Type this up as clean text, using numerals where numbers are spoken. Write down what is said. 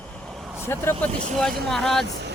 Chhatrapati Shivaji Maharaj.